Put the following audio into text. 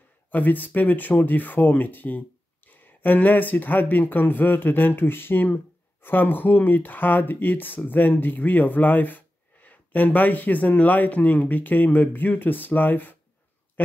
of its spiritual deformity, unless it had been converted unto him from whom it had its then degree of life, and by his enlightening became a beauteous life,